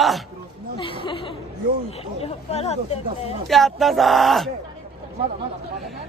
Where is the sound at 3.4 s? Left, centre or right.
Centre.